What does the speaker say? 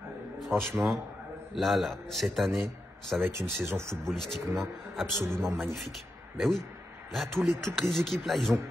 Franchement, là, cette année, ça va être une saison footballistiquement absolument magnifique. Mais oui, là, toutes les équipes, là, ils ont